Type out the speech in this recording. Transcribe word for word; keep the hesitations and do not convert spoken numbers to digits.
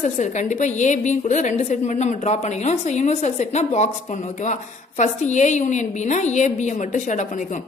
Set கண்டிப்பா ஏ பின்னு கூட ரெண்டு செட் மட்டும் நம்ம ட்ரா பண்ணிக்கணும். ஸோ யூனிவர்சல் செட்னா பாக்ஸ் பண்ணணும், ஓகேவா? First A union பினா ஏ பியை மட்டும் ஷேடோ பண்ணிக்கணும்.